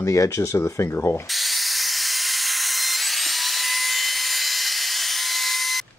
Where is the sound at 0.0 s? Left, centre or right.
Left.